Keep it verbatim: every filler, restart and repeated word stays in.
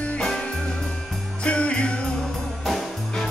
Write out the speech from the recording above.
To you.